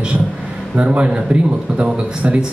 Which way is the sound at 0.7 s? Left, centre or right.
Right.